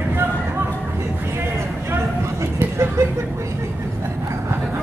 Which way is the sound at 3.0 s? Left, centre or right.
Right.